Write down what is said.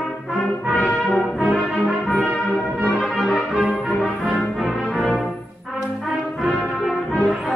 (no speech)